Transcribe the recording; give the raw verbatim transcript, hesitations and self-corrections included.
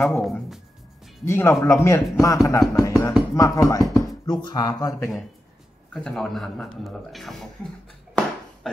ครับผม ยิ่งเราละเมียดมากขนาดไหนนะมากเท่าไหร่ลูกค้าก็จะเป็นไง ก็จะรอนานมากเท่านั้นแหละครับผม